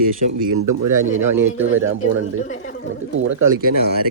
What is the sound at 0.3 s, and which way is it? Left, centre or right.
Speech, right.